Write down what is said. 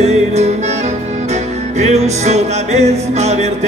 Eu sou da mesma vertente.